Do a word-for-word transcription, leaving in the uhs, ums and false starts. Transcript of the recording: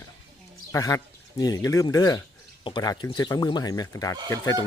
พระหัตถ์นี่อย่าลืมเด้อเอากระดาษเขียนใส่ฝ่ามือมาให้แม่กระดาษเขียนใส่ตรง